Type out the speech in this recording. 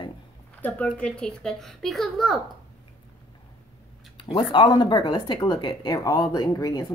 The burger tastes good because look. What's all in the burger? Let's take a look at all the ingredients.